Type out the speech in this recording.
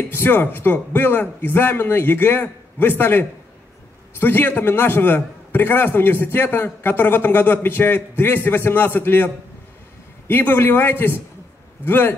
Все, что было, экзамены, ЕГЭ, вы стали студентами нашего прекрасного университета, который в этом году отмечает 218 лет. И вы вливаетесь в